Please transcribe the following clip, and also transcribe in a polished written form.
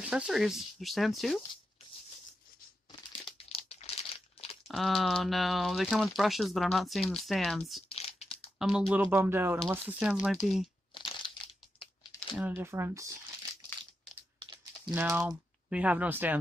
Accessories. There's stands too? Oh no, they come with brushes, but I'm not seeing the stands. I'm a little bummed out, unless the stands might be in a different... No, we have no stands.